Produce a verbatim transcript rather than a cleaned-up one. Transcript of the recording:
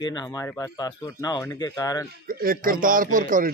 लेकिन हमारे पास पासपोर्ट ना होने के कारण एक करतारपुर।